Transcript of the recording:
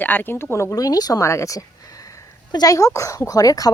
আর কিন্তু কোনোগুলোই নেই, সব মারা গেছে। তো যাই হোক, ঘরের খাবার।